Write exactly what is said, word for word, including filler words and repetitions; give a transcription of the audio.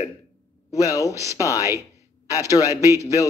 Well, Spy, after I beat Bill.